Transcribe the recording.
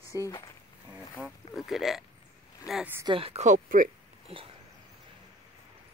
See? Look at that. That's the culprit.